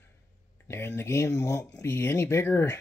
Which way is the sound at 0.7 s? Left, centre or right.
Left.